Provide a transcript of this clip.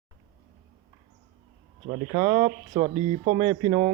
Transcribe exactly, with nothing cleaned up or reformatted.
สวัสดีครับ สวัสดีพ่อแม่พี่น้อง